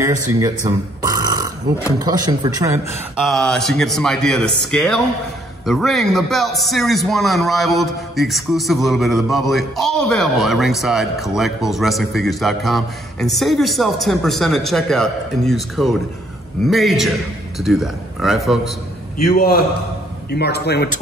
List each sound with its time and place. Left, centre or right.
0.4 s burping: centre
2.0 s speech: centre
3.3 s a man's voice: centre
19.1 s a man's voice: left